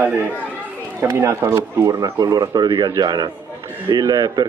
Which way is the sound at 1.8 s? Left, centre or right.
Right.